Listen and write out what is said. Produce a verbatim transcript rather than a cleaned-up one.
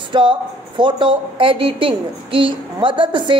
Stock photo editing की मदद से।